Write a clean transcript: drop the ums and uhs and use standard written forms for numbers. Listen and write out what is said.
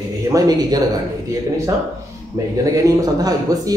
එහෙමයි මේක ඉගෙන ගන්න. ඉතින් ඒක නිසා මේ ඉගෙන ගැනීම සඳහා ඉවසීම.